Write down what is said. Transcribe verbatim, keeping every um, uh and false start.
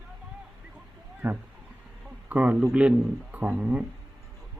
ครับ ก็ลูกเล่นของ